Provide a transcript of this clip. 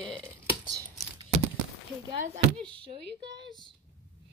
Hey guys, I'm gonna show you guys.